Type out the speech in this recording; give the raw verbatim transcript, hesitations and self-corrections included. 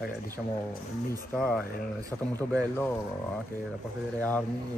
diciamo mista, è stato molto bello anche la parte delle armi.